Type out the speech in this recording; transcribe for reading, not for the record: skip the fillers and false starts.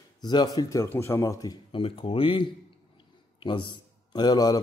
זה הפילטר, כמו שאמרתי, המקורי. אז היה לו עליו.